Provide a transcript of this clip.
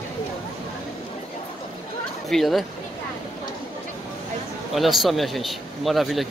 Maravilha, né? Olha só, minha gente, que maravilha aqui.